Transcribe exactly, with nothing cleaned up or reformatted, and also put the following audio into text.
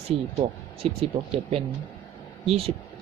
สี่บวกสิบสี่บวกเจ็ดเป็น ยี่สิบ